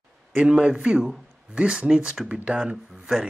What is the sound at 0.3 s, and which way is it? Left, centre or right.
Speech, right.